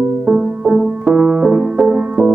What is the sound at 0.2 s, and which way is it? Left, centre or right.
Music, centre.